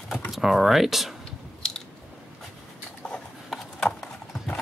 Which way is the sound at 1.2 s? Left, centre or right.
Centre.